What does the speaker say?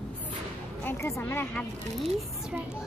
And because I'm gonna have these right.